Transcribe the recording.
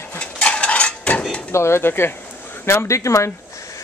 Dollar right there, okay. Now I'm addicted mine.